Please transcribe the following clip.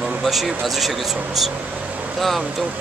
განმავლობაში აზრი შეგეცვალოს. და ამიტომ.